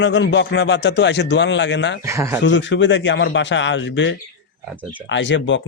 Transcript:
মনে করেন বকনা বাচ্চা তো এসে দোয়ান লাগে না, সুযোগ সুবিধা কি আমার বাসা আসবে, আচ্ছা আচ্ছা, আইসে।